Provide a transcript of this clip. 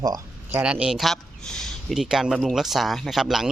พอแค่นั้นเองครับ วิธีการบำรุงรักษานะครับหลัง